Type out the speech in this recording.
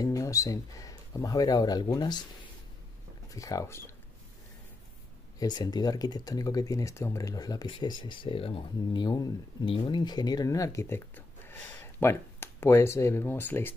Vamos a ver ahora algunas. Fijaos, el sentido arquitectónico que tiene este hombre en los lápices es, vamos, ni un ingeniero ni un arquitecto. Bueno, pues vemos la historia.